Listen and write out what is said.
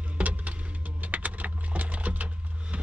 (no speech)